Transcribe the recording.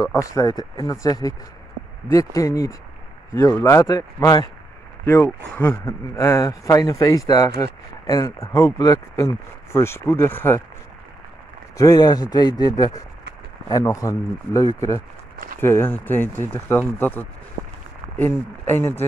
Afsluiten. En dat zeg ik dit keer niet yo later, maar yo, fijne feestdagen en hopelijk een voorspoedige 2022 en nog een leukere 2022 dan dat het in 21.